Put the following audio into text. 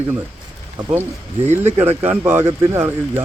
അപ്പം ജയിലിൽ കിടക്കാൻ പാകത്തിന്.